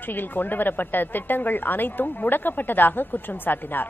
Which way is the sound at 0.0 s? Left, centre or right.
Left.